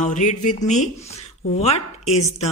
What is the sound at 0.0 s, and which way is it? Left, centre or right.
Speech, left.